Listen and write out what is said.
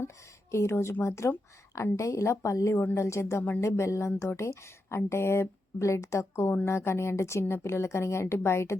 ఈరోజు మాత్రం అంటే ఇలా పల్లి ఉండలు చేద్దామండి బెల్లంతో. అంటే బ్లడ్ తక్కువ ఉన్నా కానీ, అంటే చిన్న పిల్లలు కానీ, అంటే బయట.